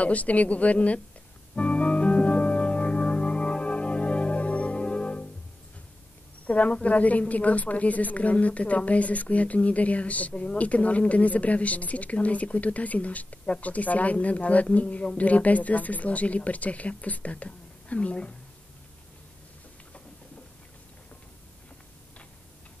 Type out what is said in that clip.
Ще ми го върнат. Благодарим ти, Господи, за скромната трапеза, с която ни даряваш, и те молим да не забравяш всички онези, които тази нощ ще си легнат гладни, дори без да са сложили парче хляб в устата. Амин.